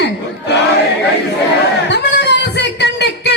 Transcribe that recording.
தமிழக அரசை.